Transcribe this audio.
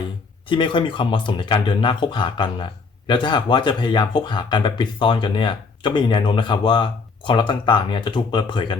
ที่ไม่ค่อยมีความเหมาะสมในการเดินหน้าคบหากันนะแล้วถ้าหากว่าจะพยายามคบหากันแบบปิดซ่อนกันเนี่ยก็มีแนวโน้มนะครับว่าความลับต่างๆเนี่ยจะถูกเปิดเผยกัน